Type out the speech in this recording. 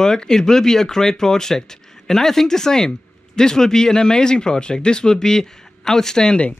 Work. It will be a great project. And I think the same. This will be an amazing project. This will be outstanding.